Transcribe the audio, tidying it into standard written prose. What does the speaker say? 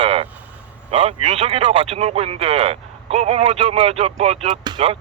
어? 윤석열하고 같이 놀고 있는데 그거 보면 저 뭐 저 뭐 저.